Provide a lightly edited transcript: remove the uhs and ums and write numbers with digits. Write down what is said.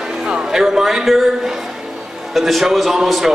A reminder that the show is almost over.